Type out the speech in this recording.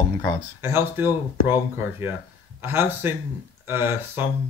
Cards. It helps deal with problem cards, yeah. I have seen some.